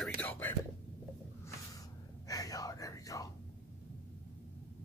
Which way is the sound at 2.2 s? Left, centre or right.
Centre.